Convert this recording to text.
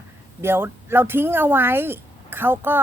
เดี๋ยวเราทิ้งเอาไว้เขาก็